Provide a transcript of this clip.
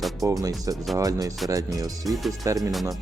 Та повної загальної середньої освіти з терміном.